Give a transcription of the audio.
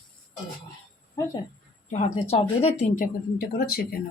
ঠিক আছে, হাতে চাপ দিয়ে দিয়ে তিনটে তিনটে করে ছেঁকে নেব।